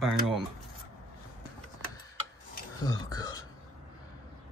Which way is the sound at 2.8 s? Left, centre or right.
Centre.